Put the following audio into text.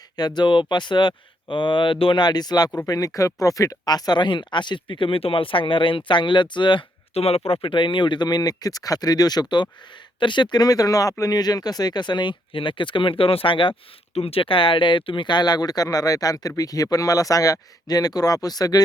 यात जवळपास 2-2.5 लाख रुपये निखळ प्रॉफिट असा राहीन. अशीच पिकं मी तुम्हाला सांगणार आहे. चांगल्याच तुम्हाला प्रॉफिट राहीन एवढी तर मी नक्कीच खात्री देऊ शकतो. तर शेतकरी मित्रांनो, आपलं नियोजन कसं आहे कसं नाही हे नक्कीच कमेंट करून सांगा. तुमचे काय आयडिया आहे, तुम्ही काय लागवड करणार आहेत आंतरपीक, हे पण मला सांगा, जेणेकरून आपण सगळे.